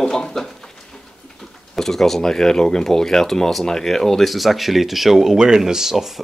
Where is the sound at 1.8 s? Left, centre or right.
Centre.